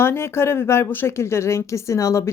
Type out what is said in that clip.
Tane karabiber bu şekilde renklisini alabilirsiniz.